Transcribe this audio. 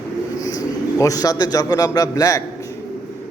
ওর সাথে যখন আমরা ব্ল্যাক।